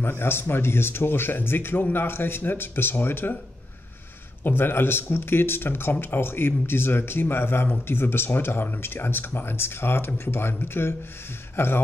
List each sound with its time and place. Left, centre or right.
0.0 s speech: left
4.4 s speech: left